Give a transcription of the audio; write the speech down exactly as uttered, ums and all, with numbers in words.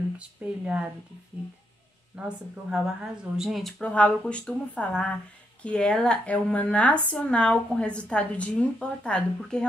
Que espelhado que fica. Nossa, Prohall arrasou. Gente, Prohall, eu costumo falar que ela é uma nacional com resultado de importado, porque